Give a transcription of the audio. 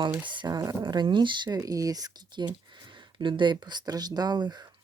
Раніше і скільки людей постраждалих.